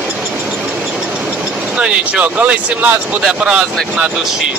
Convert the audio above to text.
Ну нічого, колись і в нас буде праздник на душі.